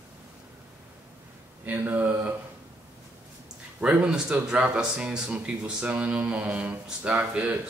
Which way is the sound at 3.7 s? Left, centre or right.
Centre.